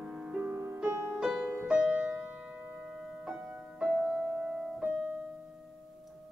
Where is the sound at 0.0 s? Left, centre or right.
Centre.